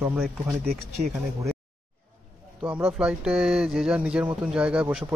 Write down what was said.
তো আমরা একটুখানি দেখছি এখানে ঘুরে। তো আমরা ফ্লাইটে যে যার নিজের মতন জায়গায় বসে।